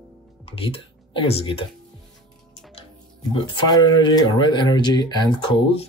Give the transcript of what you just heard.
Geeta? I guess it's Geeta. Fire Energy, Red Energy, and Code.